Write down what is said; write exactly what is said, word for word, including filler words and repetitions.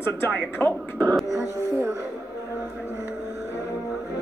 Some Diet Coke. How'd you feel?